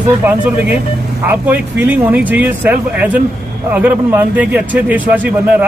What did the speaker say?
500 रुपए की। आपको एक फीलिंग होनी चाहिए self as an, अगर अपन मानते हैं कि अच्छे देशवासी बनना है।